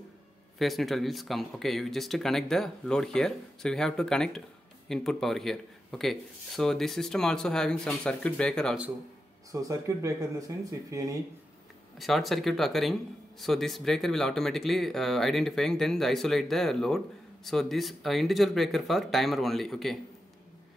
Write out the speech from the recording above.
Phase neutral will come. Okay, you just connect the load here. So you have to connect input power here. Okay, so this system also having some circuit breaker also. So circuit breaker in the sense, if any short circuit occurring, so this breaker will automatically identifying, then isolate the load. So this individual breaker for timer only. Okay.